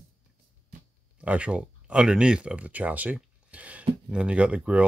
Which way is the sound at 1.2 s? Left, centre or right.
Right.